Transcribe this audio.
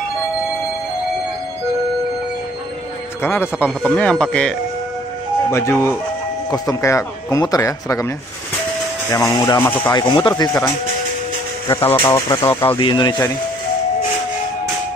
Sekarang ada satpam-satpamnya yang pakai baju kostum kayak komuter ya seragamnya. Ya emang udah masuk ke KAI Commuter sih sekarang. Kereta lokal di Indonesia ini.